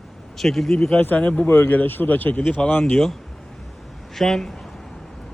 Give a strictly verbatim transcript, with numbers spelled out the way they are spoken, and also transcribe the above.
Çekildiği birkaç tane bu bölgede, şurada çekildi falan diyor. Şu an.